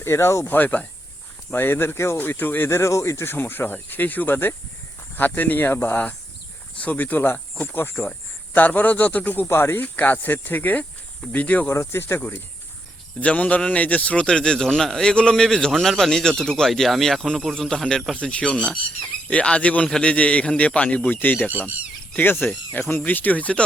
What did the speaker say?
এরাও ভয় পায় বা এদেরও একটু সমস্যা হয়, সেই সুবাদে হাতে নিয়ে বা ছবি তোলা খুব কষ্ট হয়। তারপরেও যতটুকু পারি কাছের থেকে ভিডিও করার চেষ্টা করি। যেমন ধরেন এই যে স্রোতের যে ঝর্ণা, এগুলো মেবি ঝর্ণার পানি, যতটুকু আইডিয়া, আমি এখনও পর্যন্ত 100% শিওর না। এই আজীবন খালি যে এখান দিয়ে পানি বইতেই দেখলাম, ঠিক আছে। এখন বৃষ্টি হয়েছে তো।